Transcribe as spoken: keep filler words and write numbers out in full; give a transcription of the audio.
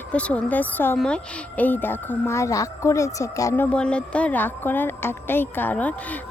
তো সন্ধ্যার সময় এই দেখো মা রাগ করেছে কেন বলো তো? রাগ করার একটাই কারণ।